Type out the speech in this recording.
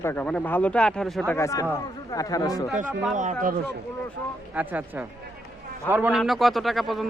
টাকা, মানে ভালোটা 1800 টাকা আজকে। 1800। 1800। আচ্ছা আচ্ছা, সর্বনিম্ন কত টাকা পর্যন্ত?